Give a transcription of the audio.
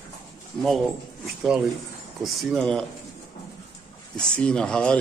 Malo u štali kod Sinana i sina Hari.